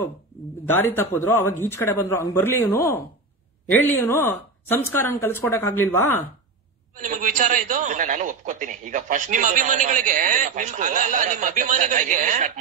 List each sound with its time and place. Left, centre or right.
0.7 s a man's voice: centre
7.0 s a man's voice: right